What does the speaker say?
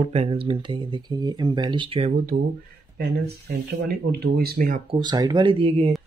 Panels मिलते हैं। ये देखें, ये एम्बेलिश जो है वो दो पैनल्स सेंटर वाले और दो इसमें आपको साइड वाले दिए गए हैं।